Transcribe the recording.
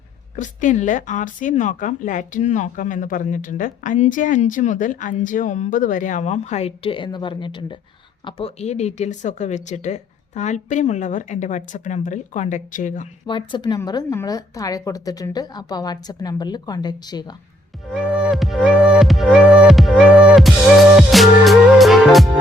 ക്രിസ്ത്യനിൽ RCയും നോക്കാം, ലാറ്റിനും നോക്കാം എന്ന് പറഞ്ഞിട്ടുണ്ട്. 5'5 മുതൽ 5'9 വരെ ആവാം ഹൈറ്റ് എന്ന് പറഞ്ഞിട്ടുണ്ട്. അപ്പോൾ ഈ ഡീറ്റെയിൽസൊക്കെ വെച്ചിട്ട് താല്പര്യമുള്ളവർ എന്റെ വാട്സപ്പ് നമ്പറിൽ കോൺടാക്റ്റ് ചെയ്യുക. വാട്സപ്പ് നമ്പർ നമ്മൾ താഴെ കൊടുത്തിട്ടുണ്ട്. അപ്പോൾ ആ വാട്സപ്പ് നമ്പറിൽ കോൺടാക്റ്റ് ചെയ്യുക.